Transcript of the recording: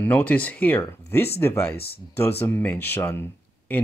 Notice here, this device doesn't mention